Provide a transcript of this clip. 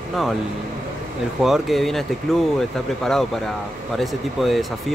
No, el jugador que viene a este club está preparado para ese tipo de desafío.